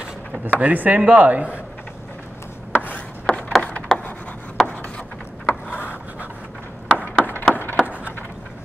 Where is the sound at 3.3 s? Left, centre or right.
Left.